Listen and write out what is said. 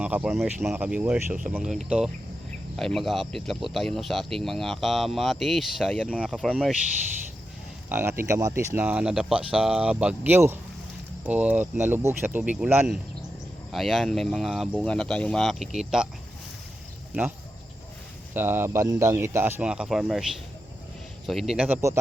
Mga ka-farmers, mga ka-viewers. So sa mga ito ay mag-update lang po tayo, no, sa ating mga kamatis. Ayan mga ka-farmers, ang ating kamatis na nadapa sa bagyo o nalubog sa tubig ulan. Ayan, may mga bunga na tayong makikita, no, sa bandang itaas mga ka-farmers. So hindi na po.